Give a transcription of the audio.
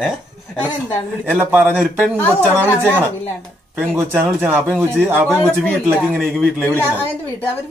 അല്ല പറഞ്ഞ ഒരു പെൺകൊച്ചാണ് വിളിച്ചേക്കണ, പെൺകൊച്ചാണ് വിളിച്ചത്. ആ പെൺകൊച്ച് വീട്ടിലേക്ക് ഇങ്ങനെ വീട്ടിലേക്ക് വിളിക്കണത്.